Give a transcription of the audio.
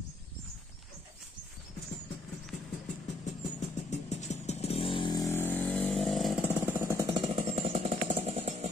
(no speech)